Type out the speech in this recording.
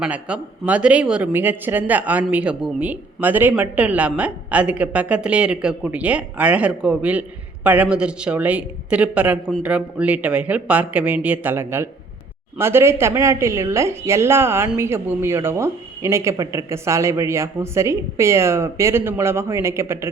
வணக்கம். மதுரை ஒரு மிகச்சிறந்த ஆன்மீக பூமி. மதுரை மட்டும் இல்லாமல் அதுக்கு பக்கத்திலே இருக்கக்கூடிய அழகர் கோவில், பழமுதிர்ச்சோலை, திருப்பரங்குன்றம் உள்ளிட்டவைகள் பார்க்க வேண்டிய தலங்கள். மதுரை தமிழ்நாட்டில் உள்ள எல்லா ஆன்மீக பூமியோடவும் இணைக்கப்பட்டிருக்கு. சாலை வழியாகவும் சரி, பேருந்து மூலமாகவும் இணைக்கப்பட்டிருக்கு.